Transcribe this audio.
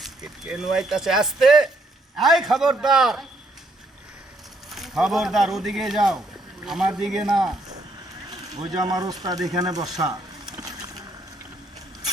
কেন আইতাছে? আসতে। এই খবরদার, খবরদার, ওদিকে যাও, আমার দিকে না। ওই যে আমার ওস্তাদ এখানে বসা।